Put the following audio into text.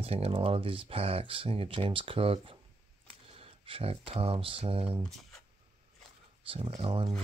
In a lot of these packs. You get James Cook, Shaq Thompson, Sam Ehlinger.